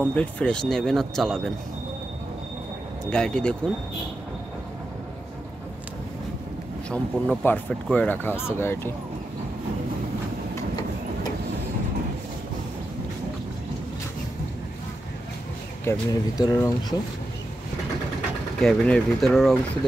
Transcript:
Complete fresh, নেবেন আর চালাবেন। গাড়িটি দেখুন, সম্পূর্ণ পারফেক্ট করে রাখা আছে গাড়িটি। ক্যাবিনের ভিতরের অংশ।